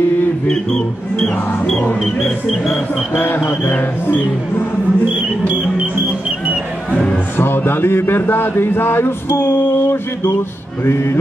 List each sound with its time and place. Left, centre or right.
0.5 s speech: centre
2.0 s music: centre
6.9 s music: centre
7.3 s speech: left
10.8 s speech: left